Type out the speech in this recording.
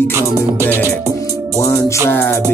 Coming back. One tribe.